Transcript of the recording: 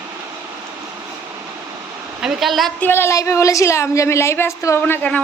আমি কাল রাত্রিবেলা লাইভে বলেছিলাম যে আমি লাইভে আসতে পারবো না, কারণ।